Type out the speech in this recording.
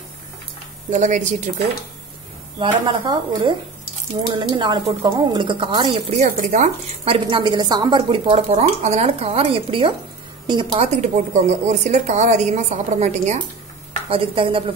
இதெல்லாம் வெடிச்சிட்ருக்கு. வரமிளகா ஒரு 3லேருந்து 4 போட்டுக்கோங்க. உங்களுக்கு காரம் எப்படியோ அப்படி தான். மறுபடியும் நம்ம இதில் சாம்பார் பொடி போட போகிறோம். அதனால் காரம் எப்படியோ நீங்கள் பார்த்துக்கிட்டு போட்டுக்கோங்க. ஒரு சிலர் காரம் அதிகமாக சாப்பிட மாட்டீங்க, அதுக்கு தகுந்தாப்புல.